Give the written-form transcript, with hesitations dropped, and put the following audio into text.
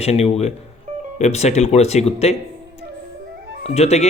ನೀವು ವೆಬ್ಸೈಟಲ್ಲಿ ಕೂಡ ಸಿಗುತ್ತೆ. ಜೊತೆಗೆ.